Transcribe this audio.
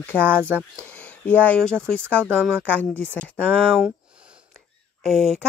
Casa. E aí eu já fui escaldando a carne de sertão.